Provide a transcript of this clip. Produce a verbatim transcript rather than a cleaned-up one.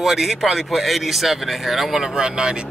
What he, he probably put eighty-seven in here, and I want to run ninety.